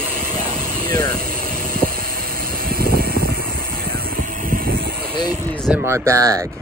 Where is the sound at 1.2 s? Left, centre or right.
Right.